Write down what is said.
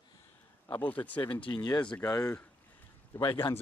I built it 17 years ago. The Waguns